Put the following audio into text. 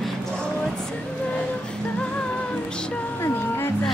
叫我怎么能放手？那你应该在。